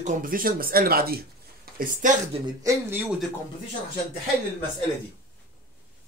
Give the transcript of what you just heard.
Decomposition. المسألة اللي بعديها، استخدم ال LU decomposition عشان تحل المسألة دي.